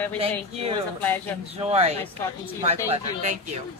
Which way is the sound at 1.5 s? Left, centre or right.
Centre.